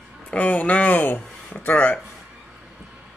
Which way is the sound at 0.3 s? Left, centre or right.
Left.